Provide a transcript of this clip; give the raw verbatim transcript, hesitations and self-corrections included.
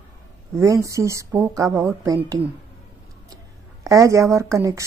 when she spoke about painting. As our connection.